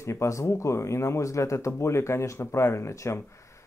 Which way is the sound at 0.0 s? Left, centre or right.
Left.